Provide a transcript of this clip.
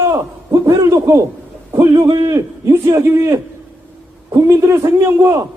부패를 돕고 권력을 유지하기 위해 국민들의 생명과